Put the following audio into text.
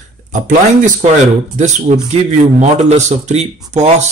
Applying the square root, this would give you modulus of 3 positive.